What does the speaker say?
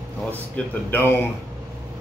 Now let's get the dome.